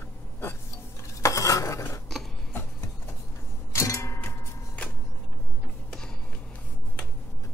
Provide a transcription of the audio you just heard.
(no speech)